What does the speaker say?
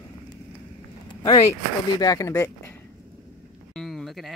Alright, we'll be back in a bit. Looking at.